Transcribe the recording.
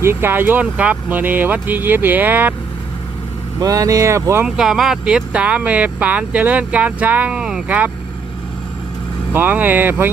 จิกายนครับเมื่อนี้วันที่21เมื่อนี้ผมก็มาติดตามปานเจริญการช่างครับ ของพ่อ